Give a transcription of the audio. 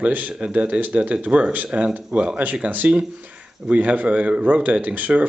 That is that it works. And well, as you can see, we have a rotating